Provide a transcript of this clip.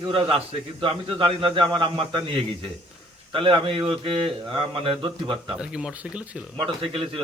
ওরা যাচ্ছে, কিন্তু আমি তো জানি না যে আমার আম্মারটা নিয়ে গেছে, তাহলে আমি ওকে মানে ধরতে পারতাম। তারা কি মোটরসাইকেলে ছিল? মোটরসাইকেলে ছিল।